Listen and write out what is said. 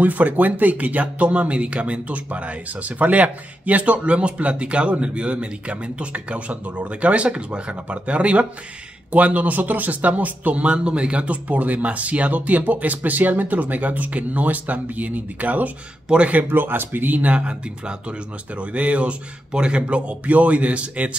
Muy frecuente y que ya toma medicamentos para esa cefalea. Y esto lo hemos platicado en el video de medicamentos que causan dolor de cabeza, que les voy a dejar en la parte de arriba. Cuando nosotros estamos tomando medicamentos por demasiado tiempo, especialmente los medicamentos que no están bien indicados, por ejemplo, aspirina, antiinflamatorios no esteroideos, por ejemplo, opioides,